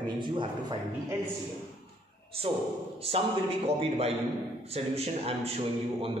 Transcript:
Means you have to find the LCM. So sum will be copied by you. Solution I am showing you on the